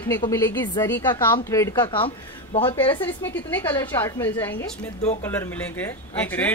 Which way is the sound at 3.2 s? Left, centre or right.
Centre.